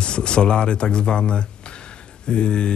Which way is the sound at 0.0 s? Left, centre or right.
Left.